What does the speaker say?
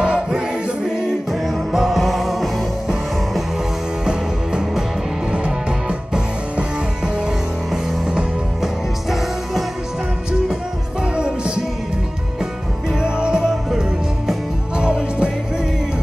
Plays a mean pinball. He stands like a statue, becomes part of the machine. Beat all the bumpers, always playing clean.